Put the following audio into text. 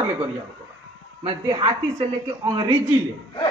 ले गरियावे के बा, मैं देहाती से लेके अंग्रेजी ले।